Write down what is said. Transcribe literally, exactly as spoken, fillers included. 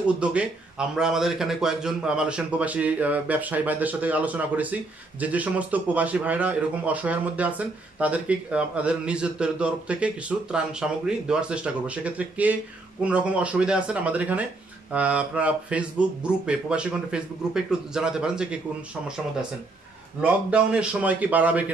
উদ্যোগে আমরা আমাদের এখানে কয়েকজন মালয়েশিয়ান প্রবাসী ব্যবসায়ী ভাইদের সাথে আলোচনা করেছি যে যে সমস্ত প্রবাসী ভাইরা এরকম অসহায়ের মধ্যে আছেন তাদেরকে আমাদের নিজেদের তরফ থেকে কিছু ত্রাণ সামগ্রী দেওয়ার চেষ্টা করবো। সেক্ষেত্রে কে কোন রকম অসুবিধা আছেন আমাদের এখানে আপনারা ফেসবুক গ্রুপে, প্রবাসী কণ্ঠ ফেসবুক গ্রুপে একটু জানাতে পারেন যে কে কোন সমস্যার মধ্যে আছেন। লকডাউনের সময় কি বাড়াবে?